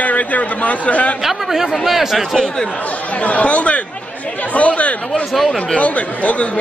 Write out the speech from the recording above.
Guy right there with the monster hat. I remember him from last year, too. Holden. Holden. Holden. Now what does Holden do? Holden. Holden's